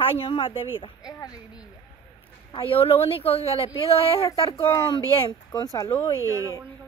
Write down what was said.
Años más de vida. Es alegría. Yo lo único que le pido es estar con bien, con salud y...